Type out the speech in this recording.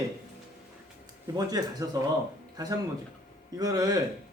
이번 주에 가셔서 다시 한번 이거를.